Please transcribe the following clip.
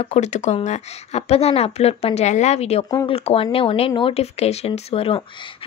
கொடுத்துக்கோங்க. அப்போ தான் நான் அப்லோட் பண்ணுற எல்லா வீடியோக்கும் உங்களுக்கு ஒன்றே ஒன்றே நோட்டிஃபிகேஷன்ஸ் வரும்.